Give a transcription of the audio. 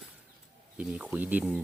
จะมีขุยดิน